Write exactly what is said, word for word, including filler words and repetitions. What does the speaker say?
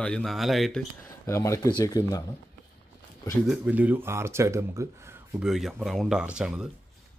നാലായിട്ട് മടക്കി വെച്ചേക്കുന്നതാണ്. പക്ഷേ ഇത് വലിയൊരു ആർച്ചായിട്ട് നമുക്ക് ഉപയോഗിക്കാം. റൗണ്ട് ആർച്ചാണിത്.